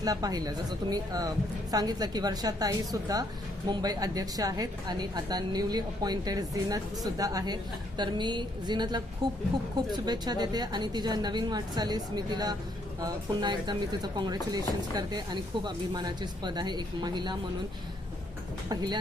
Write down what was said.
पाहिलं, जसं तुम्ही सांगितलं की वर्षाताई सुद्धा मुंबई अध्यक्ष आहेत आणि आता न्यूली अपॉइंटेड झीनत सुद्धा आहे. तर मी झीनतला खूप खूप खूप शुभेच्छा देते आणि तिच्या नवीन वाटचालीस मी तिला पुन्हा एकदा मी तिचं कॉंग्रॅच्युलेशन्स करते आणि खूप अभिमानाचे पद आहे एक महिला म्हणून पहिल्या.